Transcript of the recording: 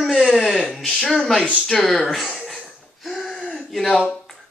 Shermeister. You know,